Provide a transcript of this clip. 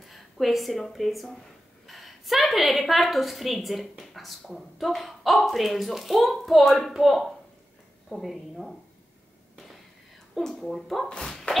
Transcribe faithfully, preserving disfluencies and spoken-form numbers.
Queste l'ho preso. Sempre nel reparto freezer a sconto ho preso un polpo, poverino, un polpo.